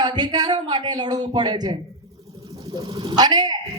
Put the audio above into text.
અધિકારો માટે લડવું પડે છે. અને